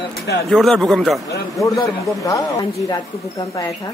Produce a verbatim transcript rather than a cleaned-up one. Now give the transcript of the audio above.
जोरदार भूकंप था। जोरदार भूकंप था। हाँ जी, रात को भूकंप आया था।